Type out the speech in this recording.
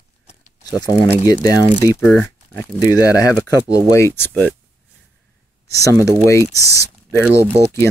So if I want to get down deeper, I can do that. I have a couple of weights, but some of the weights, they're a little bulky.